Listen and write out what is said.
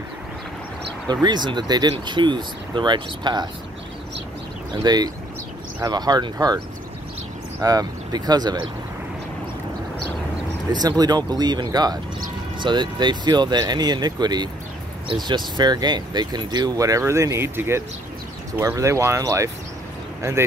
The reason that they didn't choose the righteous path, and they have a hardened heart because of it, they simply don't believe in God. So they feel that any iniquity is just fair game. They can do whatever they need to get to wherever they want in life, and they